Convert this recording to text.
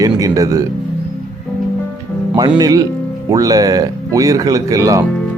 என்கின்றது. மண்ணில் உள்ள உயிர்களுக்கெல்லாம்.